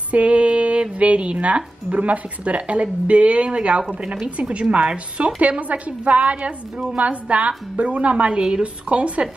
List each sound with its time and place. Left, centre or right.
0.1 s a woman's voice: right